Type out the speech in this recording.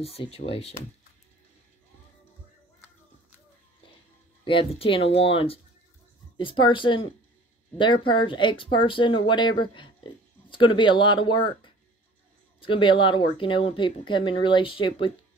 Situation. We have the Ten of Wands. This person, their person, ex-person or whatever, it's going to be a lot of work. It's going to be a lot of work. You know, when people come in a relationship with